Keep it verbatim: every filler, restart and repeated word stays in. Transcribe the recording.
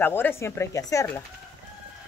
Labores siempre hay que hacerlas.